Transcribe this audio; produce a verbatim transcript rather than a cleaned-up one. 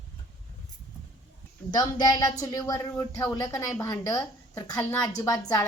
दम द्यायला चुलीवर ठेवलं का नाही भांडं, तर खालनं अजिबात जाळ.